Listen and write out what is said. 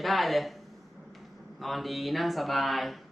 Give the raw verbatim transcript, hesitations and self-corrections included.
ได้เลย นอนดีนั่งสบาย